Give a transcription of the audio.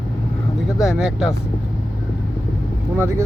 দিকে দেন একটা আছে, কোনা দিকে।